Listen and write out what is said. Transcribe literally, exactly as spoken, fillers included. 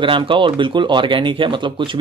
ग्राम का और बिल्कुल ऑर्गेनिक है, मतलब कुछ।